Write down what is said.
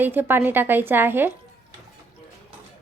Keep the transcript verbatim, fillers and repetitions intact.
इथे पाणी टाकायचं आहे.